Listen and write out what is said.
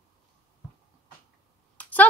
So